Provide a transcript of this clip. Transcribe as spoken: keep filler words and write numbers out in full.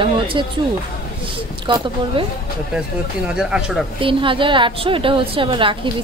হচ্ছে চূড়, কত পড়বে? প্রাইস পড়বে তিন হাজার আটশো টাকা। তিন হাজার আটশো। এটা হচ্ছে আবার রাখি।